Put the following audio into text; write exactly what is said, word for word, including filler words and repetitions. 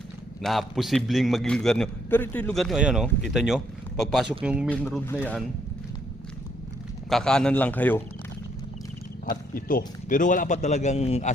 Na posibleng maging lugar nyo. Pero ito yung lugar nyo, ayan oh, kita nyo. Pagpasok yung main road na yan, kakanan lang kayo. At ito. Pero wala pa talagang.